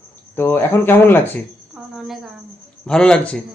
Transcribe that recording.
তো এখন কেমন লাগছে? এখন অনেক আরাম। ভালো লাগছে?